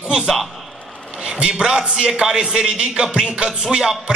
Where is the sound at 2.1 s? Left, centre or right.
Centre.